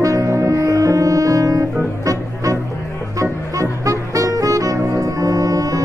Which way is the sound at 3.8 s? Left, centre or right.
Right.